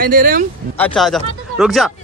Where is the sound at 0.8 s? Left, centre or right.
Centre.